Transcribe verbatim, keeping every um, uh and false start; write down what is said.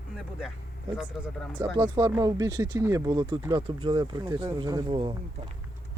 Не буде. Та Завтра заберемо Ця останню. платформа в більшій тіні було, тут льоту бджоли практично вже не було. Ну, так.